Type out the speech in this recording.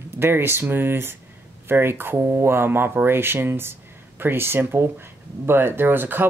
Very smooth, very cool operations, pretty simple. But there was a couple.